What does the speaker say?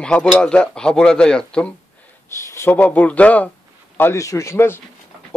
Ha burada yattım. Soba burada. Ali Suiçmez.